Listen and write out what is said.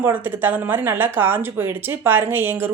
போடுறதுக்கு தகுந்த மாதிரி நல்லா காஞ்சு போயிடுச்சு. பாருங்கள், எங்கள்